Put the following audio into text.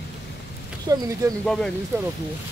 Ṣé mi ni kémi gbọ́ bẹ́ẹ̀ ní instead of ìwọ?